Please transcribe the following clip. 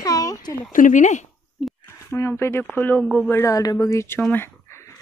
चलो तूने पीना है? यहाँ पे देखो लोग गोबर डाल रहे बगीचों में।